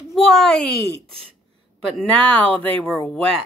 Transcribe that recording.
White! But now they were wet.